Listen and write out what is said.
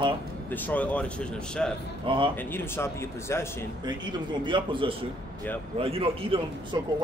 Destroy all the children of Sheth. And Edom shall be a possession. And Edom's going to be our possession. Yep. Right? You know, Edom, so-called.